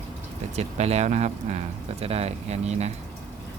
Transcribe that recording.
แต่7ไปแล้วนะครับ ก็จะได้แค่นี้นะ